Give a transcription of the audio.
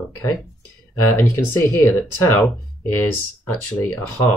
Okay, and you can see here that tau is actually a half.